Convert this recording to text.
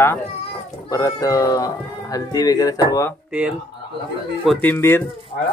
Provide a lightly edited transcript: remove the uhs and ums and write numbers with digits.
परत हल्दी वगैरे सर्व, तेल, कोथिंबीर.